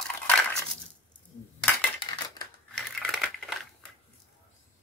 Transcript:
(no speech)